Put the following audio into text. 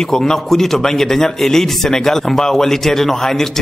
Ko ŋakkuɗi to bannge dañal e leydi Sénégal mbaawa walliteede no haanirta.